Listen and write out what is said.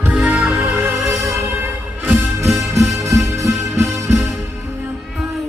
กลับไป